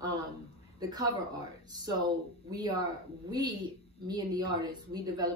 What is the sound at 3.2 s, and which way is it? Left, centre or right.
Speech, centre.